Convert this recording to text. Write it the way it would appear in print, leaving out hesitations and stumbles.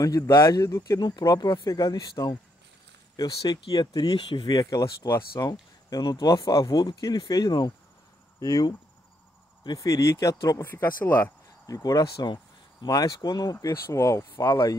Bandidagem do que no próprio Afeganistão. Eu sei que é triste ver aquela situação, eu não estou a favor do que ele fez, não. Eu preferi que a tropa ficasse lá, de coração. Mas quando o pessoal fala